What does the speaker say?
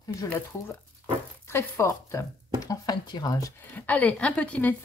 Je la trouve très forte en fin de tirage. Allez, un petit message.